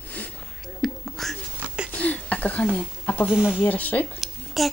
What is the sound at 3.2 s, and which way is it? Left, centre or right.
Speech, centre.